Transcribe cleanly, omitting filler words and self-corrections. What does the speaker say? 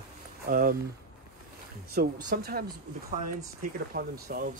So sometimes the clients take it upon themselves.